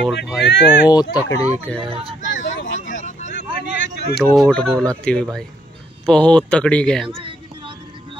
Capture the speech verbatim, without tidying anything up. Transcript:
Ball भाई, बहुत तकड़ी catch, dot ball आती हुई भाई, बहुत तकड़ी गेंद।